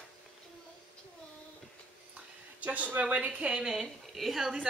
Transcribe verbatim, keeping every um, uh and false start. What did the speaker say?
Joshua, when he came in, he held his